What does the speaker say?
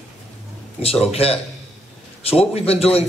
He said, okay. So what we've been doing